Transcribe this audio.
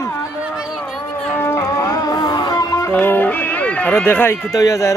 তো আরো দেখাই কিতা অইয়া যায়।